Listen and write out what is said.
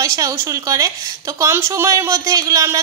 পয়সা উসুল করে। তো কম সময়ের মধ্যে এগুলো আমরা।